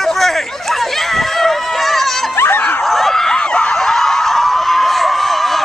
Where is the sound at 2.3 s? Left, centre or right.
Left.